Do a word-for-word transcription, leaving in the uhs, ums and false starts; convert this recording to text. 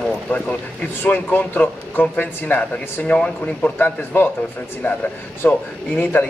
Molto, ecco, il suo incontro con Frank Sinatra, che segnò anche un'importante svolta per Frank Sinatra. So, in Italy.